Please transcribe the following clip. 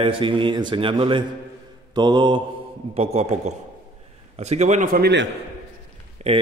Es ir enseñándoles todo un poco a poco. Así que bueno, familia.